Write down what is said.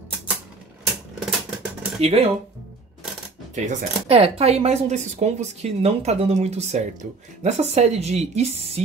E ganhou. 3-0. É, tá aí mais um desses combos que não tá dando muito certo. Nessa série de e se,